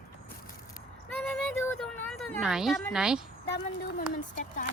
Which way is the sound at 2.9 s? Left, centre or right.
Centre.